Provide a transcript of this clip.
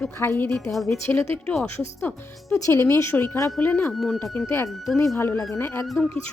খাইয়ে দিতে হবে। ছেলে তো একটু অসুস্থ, তো ছেলে মেয়ের শরীর খারাপ হলে না মনটা কিন্তু একদমই ভালো লাগে না, একদম কিছু।